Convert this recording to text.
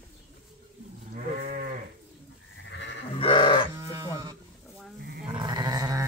Which one? The one.